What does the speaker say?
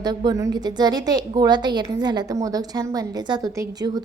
मोदक बनवून घेते. जरी ते गोळा तयार नाही झाला तर मोदक छान बनले जात होते, एकजीव होत.